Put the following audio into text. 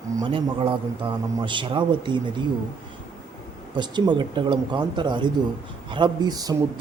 ಮನೆ ಮಗಳಾದಂತಹ ನಮ್ಮ ಶರಾವತಿ ನದಿಯು ಪಶ್ಚಿಮ ಘಟ್ಟಗಳ ಮುಖಾಂತರ ಹರಿದು ಅರಬ್ಬಿ ಸಮುದ್ರ.